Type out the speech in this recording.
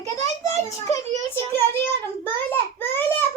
Arkadaşlar çıkarıyorum. Çıkarıyorum. Böyle böyle.